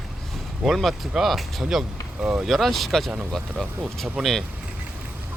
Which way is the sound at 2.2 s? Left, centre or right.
Centre.